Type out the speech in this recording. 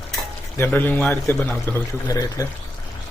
Generally હું આ રીતે બનાવતો હોઉં છું ઘરે એટલે.